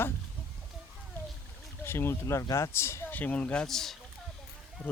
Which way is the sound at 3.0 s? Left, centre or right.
Left.